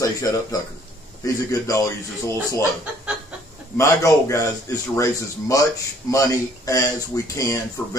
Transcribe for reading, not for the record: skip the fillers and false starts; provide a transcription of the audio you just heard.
Say shut up, Tucker. He's a good dog. He's just a little slow. My goal, guys, is to raise as much money as we can for